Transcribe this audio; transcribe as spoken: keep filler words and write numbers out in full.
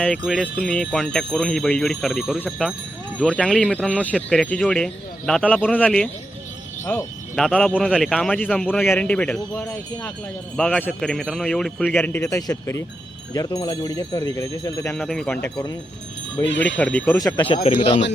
एक वेळेस तुम्ही कॉन्टॅक्ट करून ही बैलजोडी खरेदी करू शकता. जोड चांगली आहे मित्रांनो, शेतकऱ्याची जोड आहे. दाताला पूर्ण झाली आहे? हो. दाताला पूर्ण झाली, कामाची संपूर्ण गॅरंटी भेटेल. उभं राहायची नाकला जरा. बघा शेतकरी मित्रांनो, एवढी फुल गॅरंटी देत आहे शेतकरी. जर तुम्हाला जोडी जर खरेदी करायची असेल तर त्यांना तुम्ही कॉन्टॅक्ट करून बैलजोडी खरेदी करू शकता शेतकरी मित्रांनो.